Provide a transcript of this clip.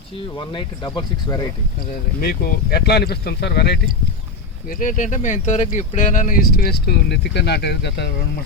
1866 variety. అదే. మీకు ఎట్లా అనిపిస్తుంది sir variety? Variety అంటే మేము ఇంతవరకు ఎప్పుడైనా ఈస్ట్ వెస్ట్ నెతిక నాటేది గత 2-3.